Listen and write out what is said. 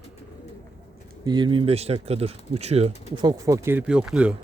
Bir 20-25 dakikadır uçuyor. Ufak ufak gelip yokluyor.